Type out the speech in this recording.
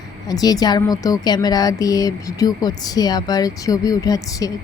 যে যার মতো ক্যামেরা দিয়ে ভিডিও করছে, আবার ছবি উঠাচ্ছে।